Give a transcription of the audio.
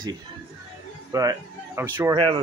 But I'm sure having